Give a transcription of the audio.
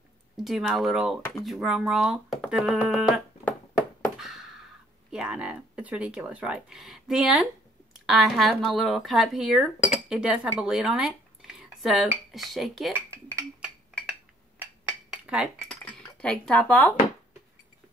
Do my little drum roll. Yeah, I know. It's ridiculous, right? Then I have my little cup here. It does have a lid on it. So shake it. Okay. Take the top off.